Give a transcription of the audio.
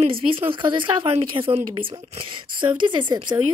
This beast mode because it's kind of fun to transform into beast mode. So this is him. So you.